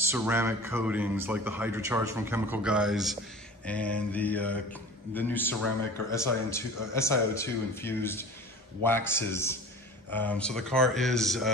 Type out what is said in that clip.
Ceramic coatings like the HydroCharge from Chemical Guys and the new ceramic or SiO2 infused waxes. So the car is